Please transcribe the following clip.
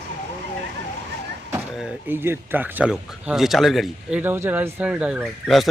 এই যে ট্রাক চালক, যে চালের গাড়ি, এটা হচ্ছে রাজস্থানের ড্রাইভার।